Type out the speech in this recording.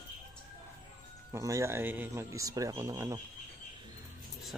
Mamaya ay mag-spray ako ng ano sa